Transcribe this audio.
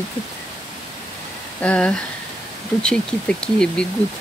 Тут ручейки такие бегут.